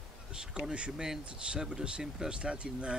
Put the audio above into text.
El coneixement, el saber sempre ha estat innat.